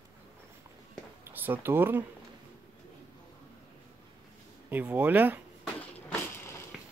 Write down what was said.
Сатурн. И Воля.